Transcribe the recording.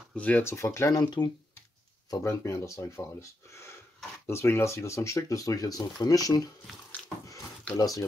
sehr zu verkleinern tue, verbrennt mir das einfach alles. Deswegen lasse ich das am Stück, das tue ich jetzt noch vermischen. Da lasse ich